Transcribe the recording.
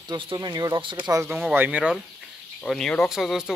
दोस्तों मैं नियोडॉक्स के साथ दूंगा वाइमिरल। और नियोडॉक्स दोस्तों।